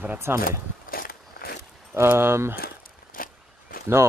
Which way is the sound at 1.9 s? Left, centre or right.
Right.